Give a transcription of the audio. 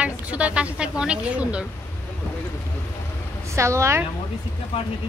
আর সুতার কাছে থাকবে অনেক সুন্দর। সালোয়ার।